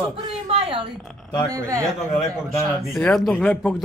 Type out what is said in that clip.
1. maj, ali ne Tako je, jednog lepog dana biće. Jednog lepog.